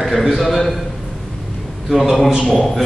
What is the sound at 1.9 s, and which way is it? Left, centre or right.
Speech, centre.